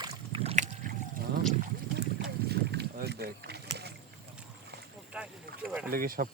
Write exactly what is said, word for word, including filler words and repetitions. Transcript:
হুম? ওই দেখ, এগুলো কি সব।